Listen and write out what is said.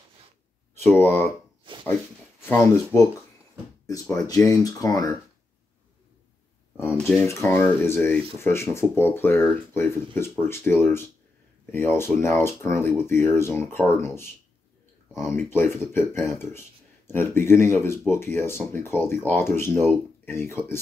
So I found this book. It's by James Conner. James Conner is a professional football player. He played for the Pittsburgh Steelers, and he also now is currently with the Arizona Cardinals. He played for the Pitt Panthers. And at the beginning of his book, he has something called the author's note, and it